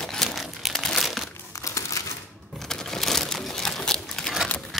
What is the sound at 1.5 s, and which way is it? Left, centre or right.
Crumpling, left.